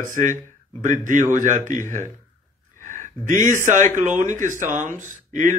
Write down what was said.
से वृद्धि हो जाती है। These cyclonic storms yield